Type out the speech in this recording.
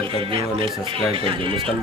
કરજો અને સબસ્ક્રાઈબ કરજો. મુસ્કાન.